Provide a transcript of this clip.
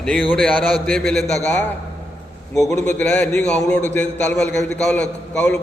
நீங்கள் கூட யாராவது தேவையில் இருந்தாக்கா உங்கள் குடும்பத்தில் நீங்கள் அவங்களோட சேர்ந்து தலைமையில் கவிச்சு கவலை.